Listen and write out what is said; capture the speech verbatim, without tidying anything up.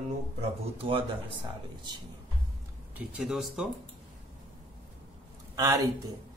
પ્રભુત્વ દર્શાવે છે. ઠીક છે દોસ્તો, આ રીતે.